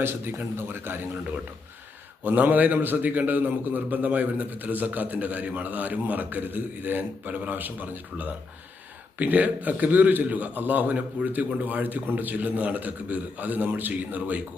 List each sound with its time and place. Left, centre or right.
0.3 s a man's voice: right
2.2 s a man's voice: right